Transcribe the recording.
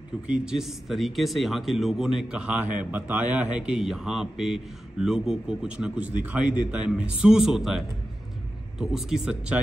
क्योंकि जिस तरीके से यहाँ के लोगों ने कहा है, बताया है कि यहाँ पे लोगों को कुछ ना कुछ दिखाई देता है, महसूस होता है, तो उसकी सच्चाई।